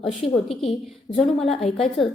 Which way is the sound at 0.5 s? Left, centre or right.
Left.